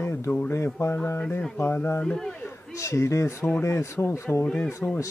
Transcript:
ドレファラレファラレシレソレソソレソ。